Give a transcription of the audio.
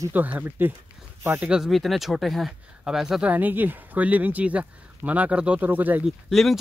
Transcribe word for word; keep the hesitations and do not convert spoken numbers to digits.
तो है मिट्टी, पार्टिकल्स भी इतने छोटे हैं। अब ऐसा तो है नहीं कि कोई लिविंग चीज़ है, मना कर दो तो रुक जाएगी। लिविंग।